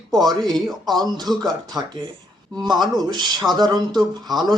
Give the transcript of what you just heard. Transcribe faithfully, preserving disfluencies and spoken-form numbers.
পরেই অন্ধকার থাকে। মানুষ সাধারণত ভালো।